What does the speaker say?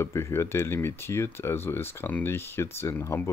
Behörde limitiert. Also es kann nicht jetzt in Hamburg